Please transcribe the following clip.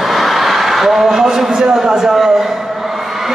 我好久不见到大家了。